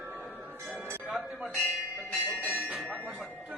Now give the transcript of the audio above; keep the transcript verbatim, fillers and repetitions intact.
ಆರತಿ ಮಾಡಿ. ಆರತಿ ಮಾಡಿ.